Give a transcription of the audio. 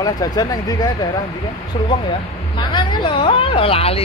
Oleh jajan nang ndi kae, daerah ndi kae? Sruweng ya. Mangan ki lho, lali.